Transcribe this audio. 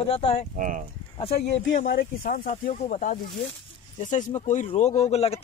हो जाता है। हाँ। अच्छा, ये भी हमारे किसान साथियों को बता दीजिए, जैसे इसमें कोई रोग वोग लगता।